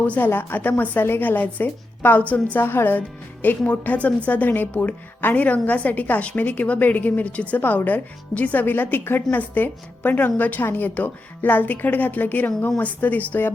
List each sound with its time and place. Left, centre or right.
0.0 s a woman's voice: left
0.3 s a woman's voice: left